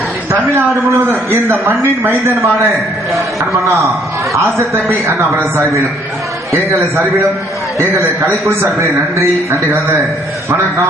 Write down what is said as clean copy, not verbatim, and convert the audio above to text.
தமிழ்நாடு முழுவதும் இந்த மண்ணின் மைந்தனுமான அன்பண்ணா ஆசைத்தம்பி அண்ணா அவர்கள் சார்பிலும் எங்களை சார்பிலும் எங்களை கலைக்குழு சார்பிலும் நன்றி நன்றி கலந்த வணக்கம்.